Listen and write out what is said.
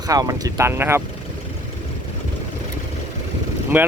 ข้าวมันกี่ตันนะครับ เหมือน